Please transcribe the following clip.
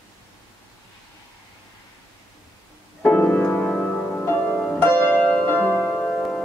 (no speech)